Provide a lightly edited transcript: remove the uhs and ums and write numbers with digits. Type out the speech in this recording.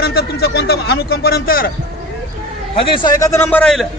नंतर तुमचा कोणता अनुकंपानंतर हजेरी सहाय्यकाचा नंबर राहील.